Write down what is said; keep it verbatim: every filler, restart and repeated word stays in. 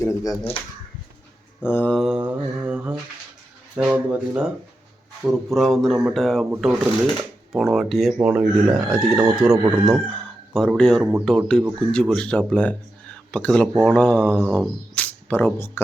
அதுக்காக மேலே வந்து பார்த்திங்கன்னா ஒரு புறா வந்து நம்மகிட்ட முட்டை விட்டுருந்து போன வாட்டியே, போன வீடியோவில். அதுக்கு நம்ம தூர போட்டிருந்தோம். மறுபடியும் ஒரு முட்டை விட்டு இப்போ குஞ்சு பொரிச்சிட்டாப்புல. பக்கத்தில் போனால் பறவை.